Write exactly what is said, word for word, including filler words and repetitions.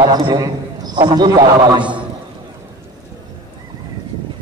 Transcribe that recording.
Sanjeev Gawai.